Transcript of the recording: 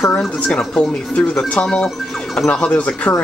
Current that's going to pull me through the tunnel. I don't know how there's a current.